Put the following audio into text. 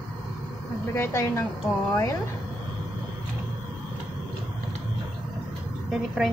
Maglagay tayo ng oil. Then, i-fry.